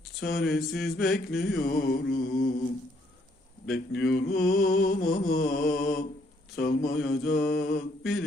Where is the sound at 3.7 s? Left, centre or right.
Left.